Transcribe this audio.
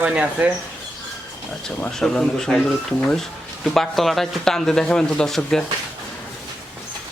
আছে। আচ্ছা, মাশাআল্লাহ, অনেক সুন্দর একটি মহিষ। একটু বাটতলাটা একটু টানতে দেখাবেন তো দর্শকদের।